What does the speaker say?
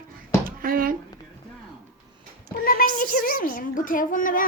Hemen. Bunda ben geçebilir miyim? Bu telefonla ben.